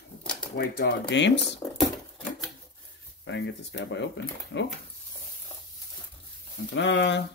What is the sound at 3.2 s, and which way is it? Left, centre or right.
Speech, left.